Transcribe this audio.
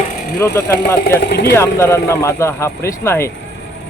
विरोधकांना, त्या तिन्ही आमदारांना माझा हा प्रश्न आहे.